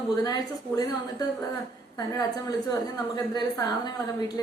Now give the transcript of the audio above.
ബുധനാഴ്ച സ്കൂളിൽ നിന്ന് വന്നിട്ട് തന്നോട് അച്ഛൻ വിളിച്ചു പറഞ്ഞ് നമുക്ക് എന്തെങ്കിലും സാധനങ്ങളൊക്കെ വീട്ടിലേക്ക്.